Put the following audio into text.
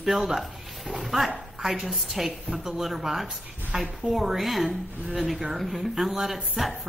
Buildup. But I just take the litter box, I pour in the vinegar and let it set for